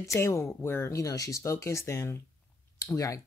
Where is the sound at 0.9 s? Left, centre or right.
Left.